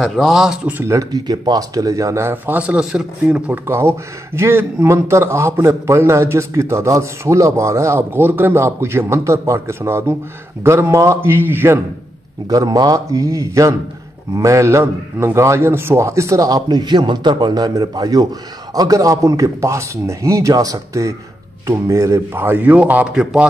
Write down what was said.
रास्त उस लड़की के पास चले जाना है। फासला सिर्फ 3 फुट का हो। ये मंत्र आपने पढ़ना है जिसकी तादाद 16 बार है। आप गौर करें, मैं आपको ये मंत्र पढ़ के सुना दूं। गरमा ईयन गरमा ईयन मैलन नंगायन स्वाहा। इस तरह आपने ये मंत्र पढ़ना है मेरे भाइयों। अगर आप उनके पास नहीं जा सकते तो मेरे भाइयों आपके पास।